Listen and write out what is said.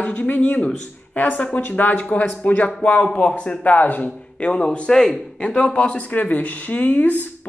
De meninos. Essa quantidade corresponde a qual porcentagem? Eu não sei. Então eu posso escrever X